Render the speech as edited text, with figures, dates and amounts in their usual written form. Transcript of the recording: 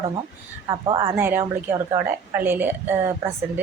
തുടങ്ങും. അപ്പോൾ ആ നേരം ആകുമ്പോഴേക്കും അവർക്ക് അവിടെ പള്ളിയിൽ പ്രസൻറ്റ്.